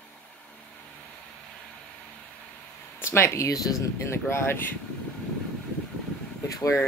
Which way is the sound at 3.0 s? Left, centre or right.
Left.